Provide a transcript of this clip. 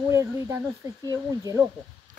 Mureșului, dar nu să fie unge locul.